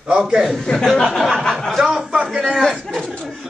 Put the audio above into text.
Okay. Don't fucking ask me.